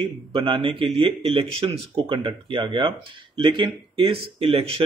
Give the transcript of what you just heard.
बनाने के लिए इलेक्शंस को कंडक्ट किया गया, लेकिन इस इलेक्शन।